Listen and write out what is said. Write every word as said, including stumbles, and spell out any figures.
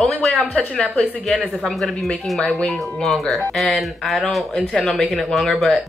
Only way I'm touching that place again is if I'm gonna be making my wing longer. And I don't intend on making it longer, but